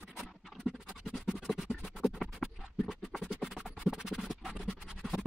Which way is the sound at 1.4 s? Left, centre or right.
Centre.